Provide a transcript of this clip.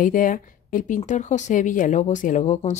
Idea, el pintor José Villalobos dialogó con